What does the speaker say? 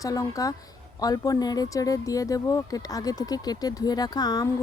লঙ্কা। অল্প নেড়ে চেড়ে দিয়ে দেবো আগে থেকে কেটে ধুয়ে রাখা আম।